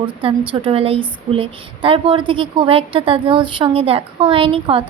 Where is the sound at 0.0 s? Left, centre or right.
Right.